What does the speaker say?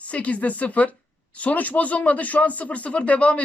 8'de 0. Sonuç bozulmadı. Şu an 0-0 devam.